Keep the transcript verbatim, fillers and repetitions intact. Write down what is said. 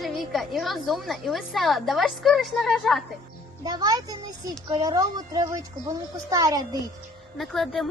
Віка і розумна, і весела. Давай ж скоріш наряжати. Давайте несіть кольорову травичку, будемо куста рядить. Накладемо.